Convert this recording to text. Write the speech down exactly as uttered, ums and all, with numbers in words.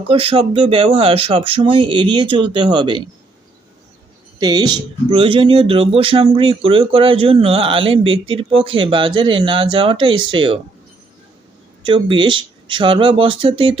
শব্দ ব্যবহার সবসময় এড়িয়ে চলতে হবে। তেইশ, প্রয়োজনীয় দ্রব্য সামগ্রী ক্রয় করার জন্য আলেম ব্যক্তির পক্ষে বাজারে না যাওয়াটাই শ্রেয়। চব্বিশ, সর্বাবস্থাতেই।